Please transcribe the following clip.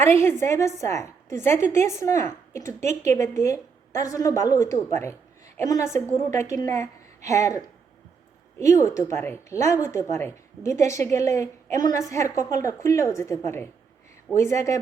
আরে হে যাইবার চায়, তুই যাইতে দেস না, একটু দেখ কেবে দে, তার জন্য ভালো হইতেও পারে। এমন আছে গরুটা কিনা হ্যার ই হইতে পারে, লাভ হইতে পারে। বিদেশে গেলে এমন আছে হ্যার কপালটা খুললেও যেতে পারে ওই জায়গায়।